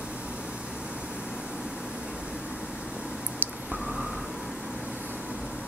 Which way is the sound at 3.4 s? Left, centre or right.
Right.